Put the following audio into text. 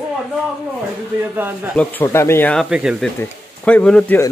लोग छोटा में यहाँ पे खेलते थे। खोइ भन्नु त्यो।